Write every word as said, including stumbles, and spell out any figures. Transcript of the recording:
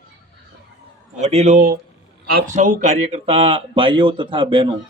વડીલો, આપ સૌ કાર્યકર્તા ભાઈઓ તથા બહેનો.